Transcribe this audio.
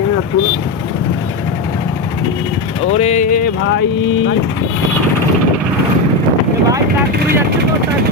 ওরে ভাই ভাই, যাচ্ছে তো।